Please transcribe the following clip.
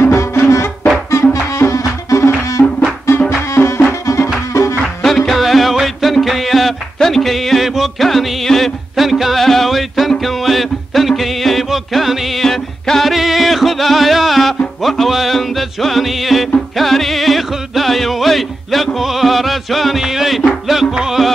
تنكاوي تنكية تنكية بوكانية تنكاوي تنكوي تنكية بۆکانیە کاری خدایە بۆ ئەوەندە چۆنیە کاری خدایە وەی لە خۆڕە چۆنیە لە.